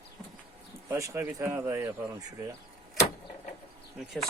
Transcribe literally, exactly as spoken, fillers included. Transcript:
Başka bir tane daha yapalım şuraya. Bunu kes.